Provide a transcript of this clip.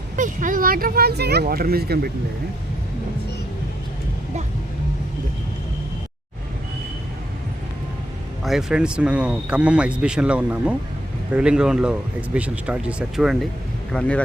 అది water falls. Water music అని పెట్టింది. హాయ్ ఫ్రెండ్స్, మేము ఖమ్మం ఎగ్జిబిషన్లో ఉన్నాము. పెవిలింగ్ గ్రౌండ్లో ఎగ్జిబిషన్ స్టార్ట్ చేశారు. చూడండి, ఇక్కడ అన్ని.